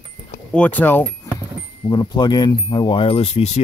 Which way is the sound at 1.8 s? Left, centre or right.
Centre.